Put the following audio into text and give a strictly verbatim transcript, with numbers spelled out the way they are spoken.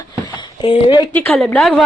E, renkli kalemler var.